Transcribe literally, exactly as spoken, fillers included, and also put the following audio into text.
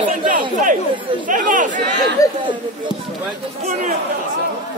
Stai, stai,